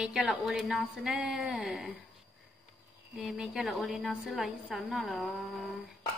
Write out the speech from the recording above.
Coj los ua li no xwb na. De me coj los ua li no xwb los yeej txaus noj los.